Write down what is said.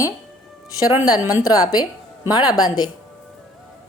શરણદાન મંત્ર આપે, માળા બાંધે.